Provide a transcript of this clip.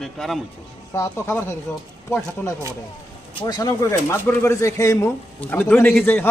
একটু আরাম হইতো। চা তো খাবার খাইছ, পয়সা তো নাই পকেটে। পয়সা নাম করে মাতবরের বাড়ি যাই খেয়ে মু আমি দৈনিক যাই।